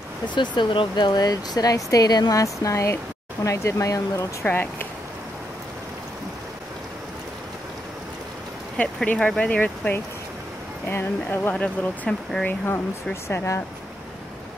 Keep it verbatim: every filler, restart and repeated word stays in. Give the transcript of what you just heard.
This was the little village that I stayed in last night when I did my own little trek. Hit pretty hard by the earthquake, and a lot of little temporary homes were set up.